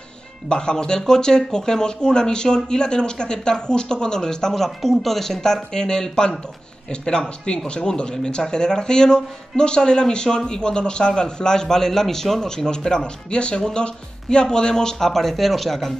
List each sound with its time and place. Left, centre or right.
0.5 s speech: centre